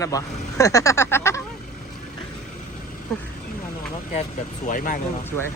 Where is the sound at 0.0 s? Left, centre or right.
Centre.